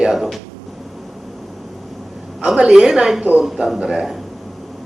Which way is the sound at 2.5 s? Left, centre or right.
Centre.